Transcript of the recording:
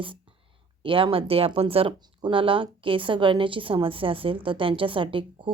यामध्ये आपण जर कुणाला केस गळण्याची समस्या असेल तर त्यांच्यासाठी खूप.